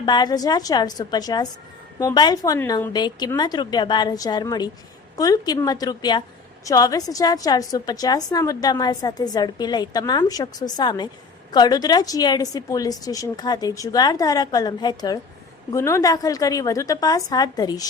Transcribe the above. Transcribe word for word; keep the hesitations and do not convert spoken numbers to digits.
બાર હજાર ચારસો પચાસ, મોબાઈલ ફોન નંગ બે, કિંમત રૂપિયા બાર હજાર મળી કુલ કિંમત રૂપિયા ચોવીસ હજાર ચારસો પચાસના મુદ્દામાલ સાથે ઝડપી લઈ તમામ શખ્સો સામે કડોદરા GIDC police station ખાતે જુગાર ધારા કલમ હેઠળ ગુનો દાખલ કરી વધુ તપાસ હાથ ધરી છે.